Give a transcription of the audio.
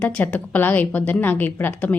చెత్త కుప్పలాగా అయిపోద్దని నాకు ఇప్పుడు అర్థమైంది.